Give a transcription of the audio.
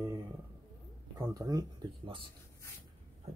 簡単にできます。はい。